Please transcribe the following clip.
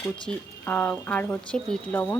কুচি আর হচ্ছে বিট লবণ।